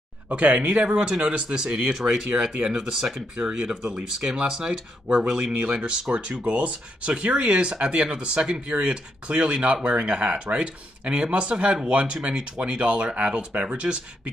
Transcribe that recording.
Okay, I need everyone to notice this idiot right here at the end of the second period of the Leafs game last night, where William Nylander scored 2 goals. So here he is at the end of the second period, clearly not wearing a hat, right? And he must have had one too many $20 adult beverages.